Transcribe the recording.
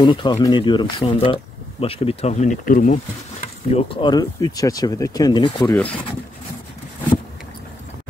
Onu tahmin ediyorum. Şu anda başka bir tahminlik durumu yok. Arı 3 çerçevede kendini koruyor.